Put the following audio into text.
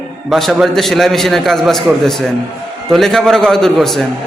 বাসা বাড়িতে সেলাই মেশিনের কাজ বাজ করতেছেন। তো লেখাপড়া কতদূর করছেন?